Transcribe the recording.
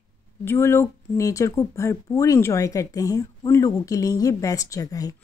जो लोग नेचर को भरपूर इंजॉय करते हैं उन लोगों के लिए ये बेस्ट जगह है।